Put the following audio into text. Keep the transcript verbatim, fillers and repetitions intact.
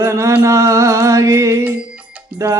ನನನಾಗಿ.